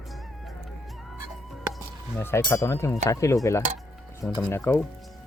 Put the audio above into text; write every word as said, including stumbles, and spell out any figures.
મેં સાખા તો નથી, હું સાખી લઉં પહેલાં, પછી હું તમને કહું.